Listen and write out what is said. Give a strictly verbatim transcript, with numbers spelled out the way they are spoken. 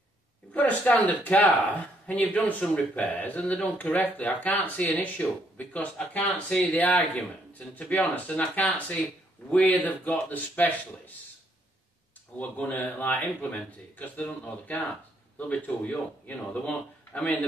You've got a standard car and you've done some repairs and they're done correctly. I can't see an issue because I can't see the argument, and to be honest, and I can't see where they've got the specialists who are gonna like implement it, because they don't know the cars. They'll be too young, you know. They won't. I mean, the